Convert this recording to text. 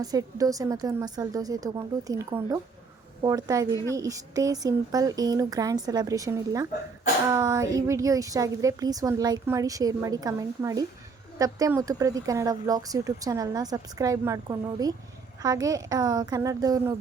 Set dosa ಮತ್ತು ಒಂದು ಮಸಾಲೆ ದೋಸೆ ತೊಗೊಂಡು ತಿನ್ಕೊಂಡು ಓಡ್ತಾ ಇದ್ದೀವಿ. ಇಷ್ಟೇ ಸಿಂಪಲ್, ಏನು ಗ್ರ್ಯಾಂಡ್ ಸೆಲೆಬ್ರೇಷನ್ ಇಲ್ಲ. ಈ ವಿಡಿಯೋ ಇಷ್ಟ ಆಗಿದ್ದರೆ ಪ್ಲೀಸ್ ಒಂದು ಲೈಕ್ ಮಾಡಿ, ಶೇರ್ ಮಾಡಿ, ಕಮೆಂಟ್ ಮಾಡಿ. ತಪ್ಪದೆ ಮುತ್ತುಪ್ರತಿ ಕನ್ನಡ ವ್ಲಾಗ್ಸ್ ಯೂಟ್ಯೂಬ್ ಚಾನಲ್ನ ಸಬ್ಸ್ಕ್ರೈಬ್ ಮಾಡ್ಕೊಂಡು ನೋಡಿ. ಹಾಗೆ ಕನ್ನಡದವ್ರನ್ನ.